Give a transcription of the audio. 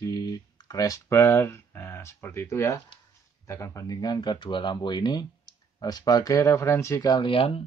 di crash bar. Nah, seperti itu ya. Kita akan bandingkan kedua lampu ini sebagai referensi kalian.